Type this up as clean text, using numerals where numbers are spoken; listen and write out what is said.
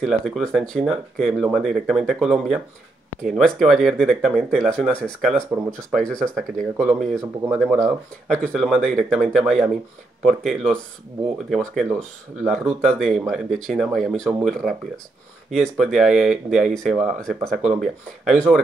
Si el artículo está en China, que lo mande directamente a Colombia, que no es que vaya a ir directamente, él hace unas escalas por muchos países hasta que llegue a Colombia y es un poco más demorado, a que usted lo mande directamente a Miami, porque digamos que las rutas de China a Miami son muy rápidas. Y después de ahí se pasa a Colombia. Hay un sobre.